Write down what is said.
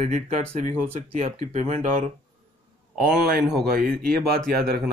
Credit card से भी हो सकती है आपकी पेमेंट और ऑनलाइन होगा, ये बात याद रखना।